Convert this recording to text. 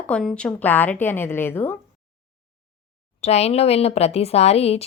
కొంచెం క్లారిటీ అనేది లేదు. ట్రైన్లో వెళ్ళిన ప్రతిసారి.